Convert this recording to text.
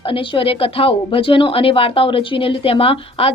અને શૌર્ય કથાઓ, ભજનો અને વાર્તાઓ રચીને તેમાં આ.